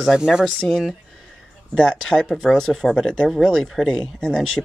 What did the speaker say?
I've never seen that type of rose before, but they're really pretty. And then she